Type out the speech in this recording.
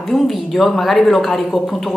Un video, magari ve lo carico appunto.